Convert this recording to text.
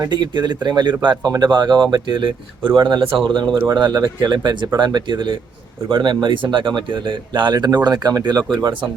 കിട്ടിയതിൽ, ഇത്രയും വലിയൊരു പ്ലാറ്റ്ഫോമിന്റെ ഭാഗമാവാൻ പറ്റിയതിൽ, ഒരുപാട് നല്ല സൗഹൃദങ്ങളും ഒരുപാട് നല്ല വ്യക്തികളെയും പരിചയപ്പെടാൻ പറ്റിയതിൽ, ഒരുപാട് മെമ്മറീസ് ഉണ്ടാക്കാൻ പറ്റിയതിൽ, ലാലേട്ടന്റെ കൂടെ നിൽക്കാൻ പറ്റിയതിലൊക്കെ ഒരുപാട്.